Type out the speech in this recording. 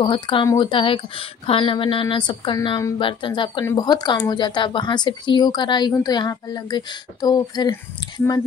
बहुत काम होता है, खाना बनाना, सब करना, बर्तन साफ़ करना, बहुत काम हो जाता है। वहाँ से फ्री होकर आई हूँ तो यहाँ पर लग गई। तो फिर।